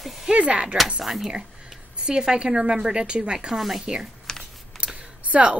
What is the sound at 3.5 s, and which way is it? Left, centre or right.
Speech, centre.